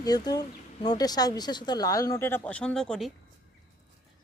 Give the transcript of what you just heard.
যেহেতু নোটে শাক, বিশেষত লাল নোটেটা পছন্দ করি।